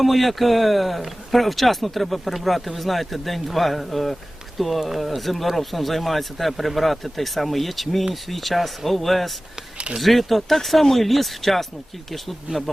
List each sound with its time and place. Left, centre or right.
0.0 s speech: centre
12.5 s speech: right